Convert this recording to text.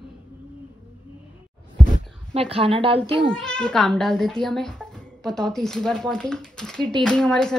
मैं खाना डालती हूँ, ये काम डाल देती है हमें। पता तीसरी बार पॉटी, इसकी टीदिंग हमारे सर।